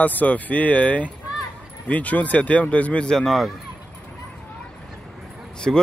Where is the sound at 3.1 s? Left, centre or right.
Centre.